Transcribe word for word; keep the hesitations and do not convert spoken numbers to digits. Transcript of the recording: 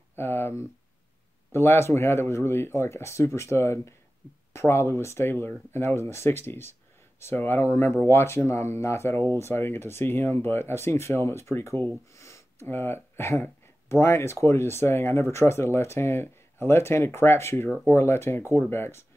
Um, the last one we had that was really like a super stud probably was Stabler, and that was in the sixties. So I don't remember watching him. I'm not that old, so I didn't get to see him, but I've seen film. It was pretty cool. Uh, Bryant is quoted as saying, "I never trusted a left-hand, a left-handed crap shooter or a left-handed quarterbacks.